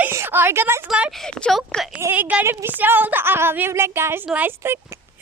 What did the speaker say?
Arkadaşlar, çok garip bir şey oldu. Abimle karşılaştık.